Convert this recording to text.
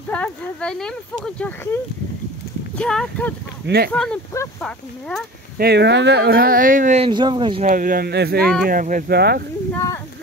Wij nemen volgend jaar geen jaarkaart van een pretpark meer. Nee, we gaan even in de zomervakantie gaan we dan even één keer naar het pretpark.